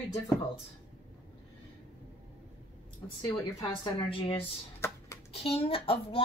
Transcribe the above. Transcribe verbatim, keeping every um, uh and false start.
Difficult. Let's see what your past energy is. King of Wands.